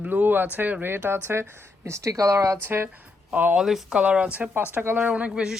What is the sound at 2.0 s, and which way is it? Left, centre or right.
Speech, right.